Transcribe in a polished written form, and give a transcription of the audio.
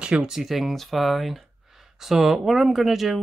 Cutesy thing's fine. So what I'm going to do